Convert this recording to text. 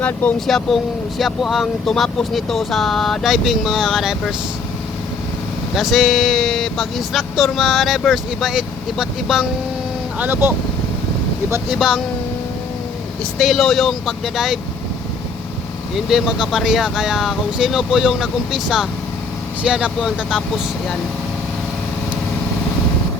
Pong siya po ang tumapos nito sa diving, mga ka-divers. Kasi pag instructor, mga ka-divers, iba't ibang ano po, iba't ibang estilo yung pagda-dive. Hindi magkapareha, kaya kung sino po yung nag-umpisa, siya na po ang tatapos. Yan.